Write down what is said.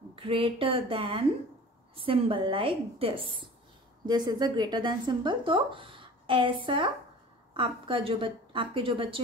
Greater than symbol like this. This is the greater than symbol. तो ऐसा आपके जो बच्चे।